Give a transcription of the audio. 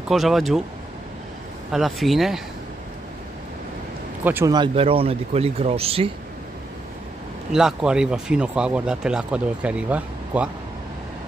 Cosa va giù alla fine? Qua c'è un alberone di quelli grossi, l'acqua arriva fino qua, guardate l'acqua dove che arriva, qua.